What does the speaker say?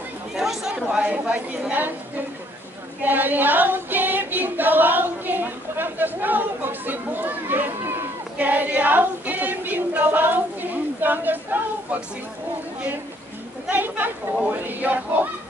Jos on vaivakin nähty. Käri auki, pinta laukee, kangas kaupaksi kulkee. Käri auki, pinta laukee, kangas kaupaksi kulkee. Näinpä oli ja hop.